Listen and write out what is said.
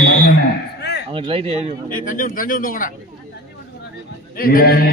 அங்கிட்டு லைட் ஏறி. இரு.